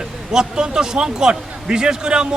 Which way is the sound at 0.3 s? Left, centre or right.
Right.